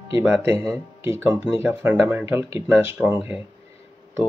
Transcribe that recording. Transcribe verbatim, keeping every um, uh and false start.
की बातें हैं कि कंपनी का फंडामेंटल कितना स्ट्रॉन्ग है। तो।